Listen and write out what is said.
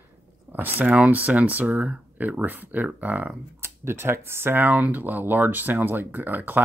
A sound sensor. It detects sound, large sounds like